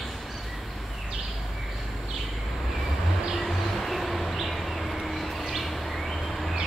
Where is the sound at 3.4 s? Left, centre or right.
Centre.